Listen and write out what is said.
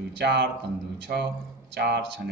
4, 3 દુ 6, 4 6.